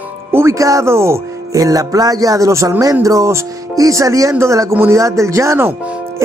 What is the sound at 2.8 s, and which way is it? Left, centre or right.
Speech, right.